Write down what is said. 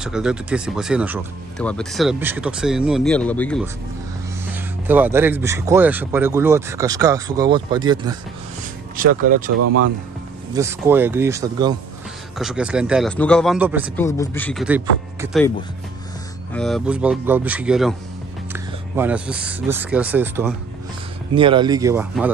Čia kad galėtų tiesiai į baseiną šokt. Tai va, bet jis yra biški toksai, nu, nėra labai gilus. Tai va, dar reiks biški koją čia pareguliuot, kažką sugalvot, padėt, nes čia, karoče, va, man vis koja grįžta atgal kažkokias lentelės. Nu, gal vanduo prisipils, bus biški kitaip bus. Bus gal biški geriau. Va, nes vis skersai stovi. Nėra lygiai, va, matot.